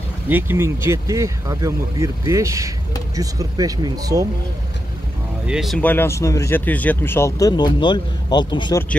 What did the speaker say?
2007, объему 1.5, 145 000 сом. Ээсинин байланыш номери 776 00 64.